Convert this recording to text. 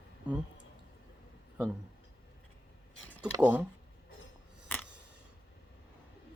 응? 이런 뚜껑.